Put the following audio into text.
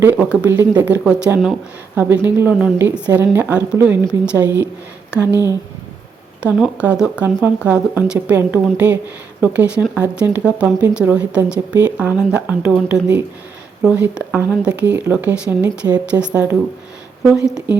ఒక బిల్డింగ్ దగ్గరకు వచ్చాను. ఆ బిల్డింగ్లో నుండి శరణ్య అరుపులు వినిపించాయి. కానీ తను కాదో కన్ఫర్మ్ కాదు అని చెప్పి అంటూ ఉంటే, లొకేషన్ అర్జెంటుగా పంపించు రోహిత్ అని చెప్పి ఆనంద అంటూ ఉంటుంది. రోహిత్ ఆనందకి లొకేషన్ని షేర్ చేస్తాడు. రోహిత్.